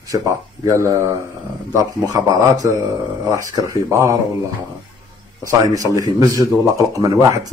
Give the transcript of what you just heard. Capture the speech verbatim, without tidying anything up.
Je sais pas، قال ضابط مخابرات راح سكر في بار ولا صايم يصلي في مسجد ولا قلق من واحد.